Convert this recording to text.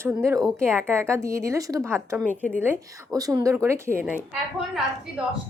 পছন্দের, ওকে একা একা দিয়ে দিলে, শুধু ভাতটা মেখে দিলেই ও সুন্দর করে খেয়ে নেয়। এখন রাত্রি 10।